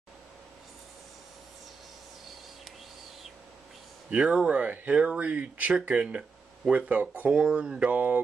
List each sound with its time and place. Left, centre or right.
4.3 s speech: right
6.9 s speech: right
7.2 s speech: centre
7.9 s speech: right